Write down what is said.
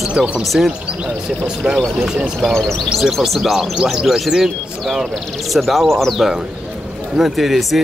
56 07 21 47. 07 21 47. 47. L'intéressé.